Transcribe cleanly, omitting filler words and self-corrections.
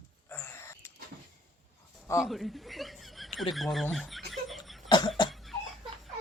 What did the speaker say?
ওরে গরম।